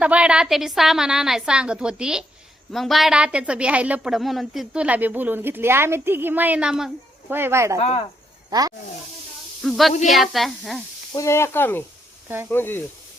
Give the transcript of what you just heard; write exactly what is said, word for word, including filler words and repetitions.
बायडा आत्या बी सामान आणाय सांगत होती, मग बायडा आत्याचं बी हाय लपड, म्हणून ती तुला बी बोलवून घेतली. आम्ही तिघी महिना मग. होय बायडा आत्या? हा? बघ की आता हा. उद्या या काम आहे. काय? म्हणजे.